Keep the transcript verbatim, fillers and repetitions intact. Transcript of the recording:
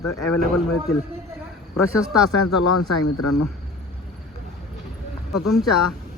Available मिळतील. प्रशस्त असा यांचा लॉन्स आहे मित्रांनो. तर तुमच्या.